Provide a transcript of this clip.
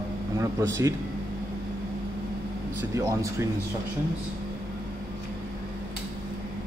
I'm going to proceed. See the on-screen instructions.